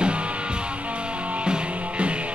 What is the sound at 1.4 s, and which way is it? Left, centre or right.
Music, right.